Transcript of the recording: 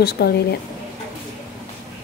Sekali lihat.